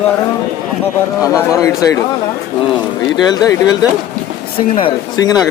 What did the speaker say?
అంబాపురం ఇటు సైడ్. ఇటు వెళ్తే సింగ్నగర్. సింగ్నగర్.